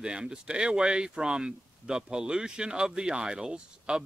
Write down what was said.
Them to stay away from the pollution of the idols, of